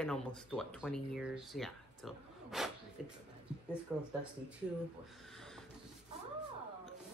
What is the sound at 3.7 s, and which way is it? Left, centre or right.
Speech, centre.